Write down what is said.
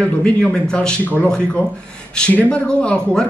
El dominio mental psicológico. Sin embargo, al jugar